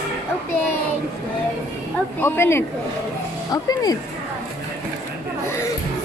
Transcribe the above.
Open, close, open. Open it. Open it.